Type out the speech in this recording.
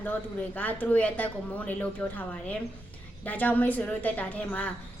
သောသူတွေကသူတို့ရဲ့အသက်ကိုမုန်းတယ်လို့ပြောထားပါတယ်။ဒါကြောင့်မိတ်ဆွေတို့အသက်တာထဲမှာ။